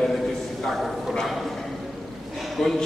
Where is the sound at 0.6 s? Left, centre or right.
Centre.